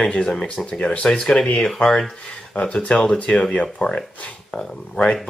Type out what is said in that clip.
Energies are mixing together. So it's going to be hard to tell the two of you apart, right?